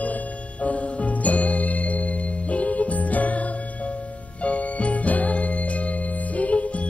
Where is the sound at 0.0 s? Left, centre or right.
Left.